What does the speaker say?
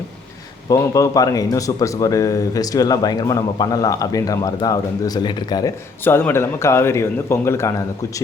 போக போக பாருங்கள், இன்னும் சூப்பர் சூப்பர் ஃபெஸ்டிவல்லாம் பயங்கரமாக நம்ம பண்ணலாம் அப்படின்ற மாதிரி தான் அவர் வந்து சொல்லிட்டு இருக்காரு. ஸோ அது மட்டும் இல்லாமல் காவேரி வந்து பொங்கலுக்கான அந்த குச்சி.